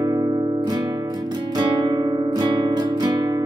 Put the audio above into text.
(no speech)